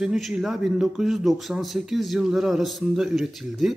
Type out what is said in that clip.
1983 ila 1998 yılları arasında üretildi.